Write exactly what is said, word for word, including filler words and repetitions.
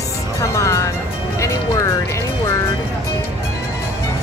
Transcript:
Come on. Any word, any word.